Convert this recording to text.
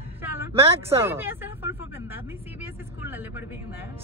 Maths ആണോ? CBSE full form എന്താ? നീ CBSE സ്കൂളിലല്ലേ പഠിപ്പിക്കുന്നത്?